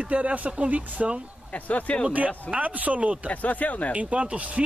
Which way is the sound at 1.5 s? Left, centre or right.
Left.